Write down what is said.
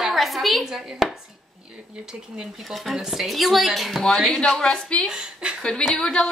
Recipe? At your house? You're taking in people from the States. You like Want to do a double recipe? Could we do a double